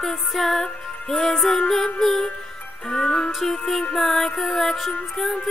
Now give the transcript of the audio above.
This stuff, isn't it neat? Wouldn't you think my collection's complete?